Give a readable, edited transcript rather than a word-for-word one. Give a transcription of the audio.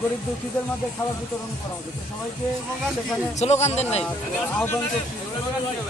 গরিব দুঃখীদের মধ্যে খাবার বিতরণ করা হবে। তো সবাইকে সেখানে স্লোগান দেন নাই। আহ্বান করছি।